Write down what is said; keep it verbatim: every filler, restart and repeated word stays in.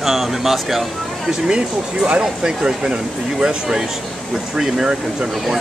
Um, in Moscow. Is it meaningful to you? I don't think there has been a U S race with three Americans under one.